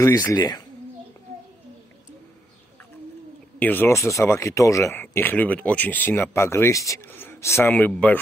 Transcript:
Гризли. И взрослые собаки тоже их любят очень сильно погрызть. Самый большой.